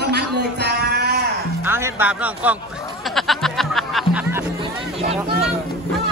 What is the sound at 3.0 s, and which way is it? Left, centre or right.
Music, centre.